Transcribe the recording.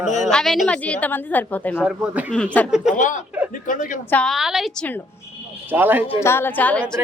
అవన్నీ మా జీవితం అంతా సరిపోతాయి మాకు. సరిపోతాయి. సరిపోతాయి. చాలా ఇచ్చిండు. చాలా ఇచ్చాడు. చాలా చాలా ఇచ్చిండు.